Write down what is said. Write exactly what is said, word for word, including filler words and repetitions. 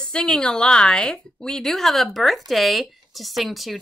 Singing Alive. We do have a birthday to sing to.